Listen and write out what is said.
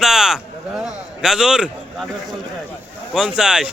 গাজর 50।